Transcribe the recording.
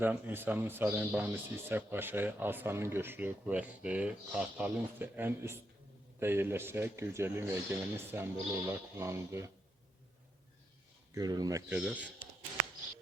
İnsanın sarayın banisi İshak Paşa'yı aslanın güçlü, kuvvetli, kartalın ise en üstte yerleşerek yüceliğin ve egemenliğin sembolü olarak kullanıldığı görülmektedir.